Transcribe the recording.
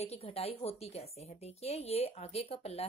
की घटाई होती कैसे है। देखिए ये आगे का पल्ला।